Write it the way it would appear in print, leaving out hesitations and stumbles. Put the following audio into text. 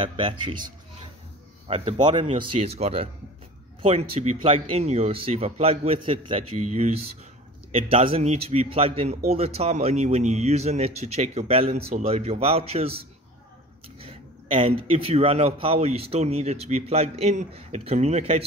Batteries. At the bottom, you'll see it's got a point to be plugged in. You'll receive a plug with it that you use. It doesn't need to be plugged in all the time, only when you're using it to check your balance or load your vouchers. And if you run out of power, you still need it to be plugged in. It communicates.